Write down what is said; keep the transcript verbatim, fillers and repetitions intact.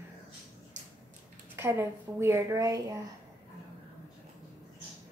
It's kind of weird, right? Yeah.